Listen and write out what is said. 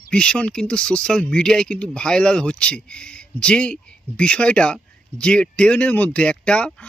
ভীষণ কিন্তু সোশ্যাল মিডিয়ায় কিন্তু ভাইরাল হচ্ছে। যে বিষয়টা, যে ট্রেনের মধ্যে একটা